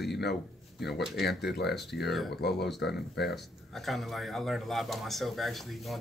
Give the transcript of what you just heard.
You know what Ant did last year, what Lolo's done in the past. I learned a lot by myself actually going.